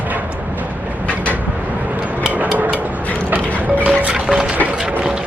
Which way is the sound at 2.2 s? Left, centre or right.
Right.